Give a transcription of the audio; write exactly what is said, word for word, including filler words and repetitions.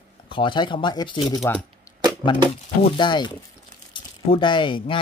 ขอใช้คำว่า เอฟ ซี ดีกว่า มันพูดได้ พูดได้ง่าย